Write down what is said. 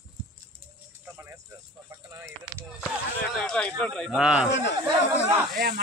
ఆ.